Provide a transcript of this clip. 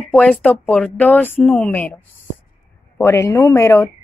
Compuesto por dos números, por el número